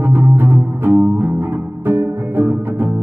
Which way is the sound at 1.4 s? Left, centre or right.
Right.